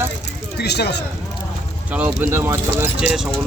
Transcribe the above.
30 টাকা। চলো, উপেন্দ্র মাছ চলে এসছে। সমুদ্র।